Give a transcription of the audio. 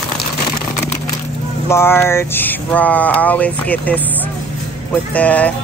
Large, raw. I always get this with the